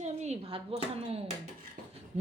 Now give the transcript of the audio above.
আমি ভাত বসানো।